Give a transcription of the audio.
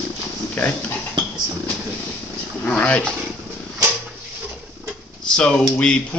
Okay. All right. So we